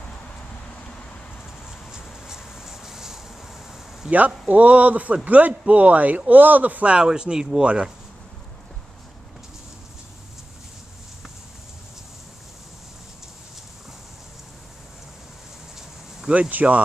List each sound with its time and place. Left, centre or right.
1.7 s a sound: centre
4.1 s speech: right
16.3 s speech: right